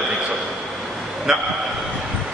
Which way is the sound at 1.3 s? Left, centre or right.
Centre.